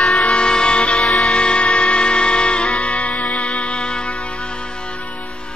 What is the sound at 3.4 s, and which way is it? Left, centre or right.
Music, centre.